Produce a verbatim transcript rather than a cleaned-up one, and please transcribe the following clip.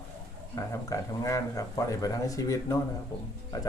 หาทำการทำงานนะครับพอได้ไปทั้งชีวิตเนาะนะครับผมอาจารย์